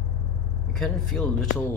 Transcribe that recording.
You can feel little